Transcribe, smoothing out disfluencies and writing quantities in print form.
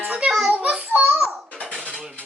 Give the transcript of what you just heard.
두 개 먹었어.